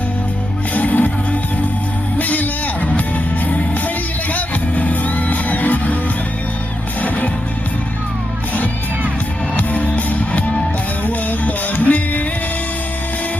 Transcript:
ไม่ยินเลยอ่ะ ไม่ได้ยินเลยครับ แต่ว่าตอนนี้